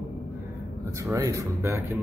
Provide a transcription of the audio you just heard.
That's right, from back in